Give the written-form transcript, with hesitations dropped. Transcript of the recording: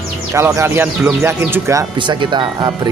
Kalau kalian belum yakin juga bisa kita beri.